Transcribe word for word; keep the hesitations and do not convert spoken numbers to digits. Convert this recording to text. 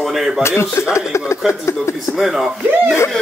On everybody else shit. I ain't even gonna cut this little piece of lint off. Yeah. Nigga.